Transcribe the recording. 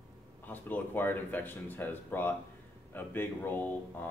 Hospital-acquired infections has brought a big role.